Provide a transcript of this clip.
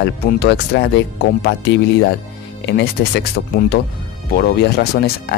Al punto extra de compatibilidad. En este sexto punto, por obvias razones,